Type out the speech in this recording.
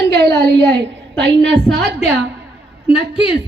घ्यायला आलेली आहे. ताईंना साथ द्या नक्कीच.